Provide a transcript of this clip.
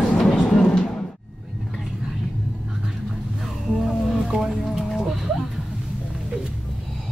うわー、怖いよ。